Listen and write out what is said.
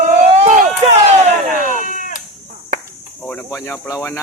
Oh, nampaknya perlawanan.